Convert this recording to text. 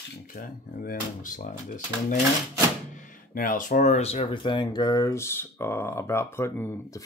Okay, and then I'm gonna slide this in there. Now, as far as everything goes about putting the